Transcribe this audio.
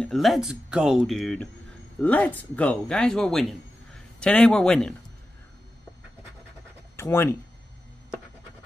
Let's go, dude. Let's go. Guys, we're winning. Today we're winning. 20.